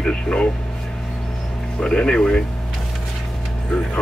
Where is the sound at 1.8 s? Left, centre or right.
Centre.